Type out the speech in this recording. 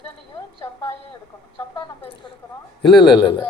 சம்பாயும் எடுக்கணும். சம்பா நம்ம எதுக்கு எடுக்கிறோம்? இல்லை இல்லை இல்லை இல்லை.